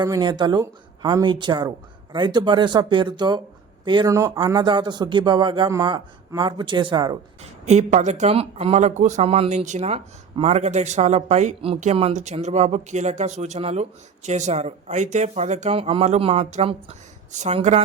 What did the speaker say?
నేతలు హామీ ఇచ్చారు. రైతు భరోసా పేరును అన్నదాత సుఖీభవగా మార్పు చేశారు. ఈ పథకం అమలుకు సంబంధించిన మార్గదర్శకాలపై ముఖ్యమంత్రి చంద్రబాబు కీలక సూచనలు చేశారు. అయితే పథకం అమలు మాత్రం సంక్రాంతి.